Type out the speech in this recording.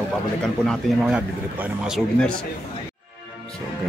Babalikan po natin yung mamaya. Bibili po tayo ng mga souvenirs. So